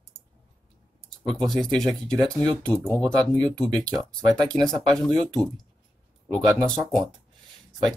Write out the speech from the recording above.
Supor que você esteja aqui direto no YouTube. Vamos voltar no YouTube aqui, ó. Você vai estar aqui nessa página do YouTube, logado na sua conta. Você vai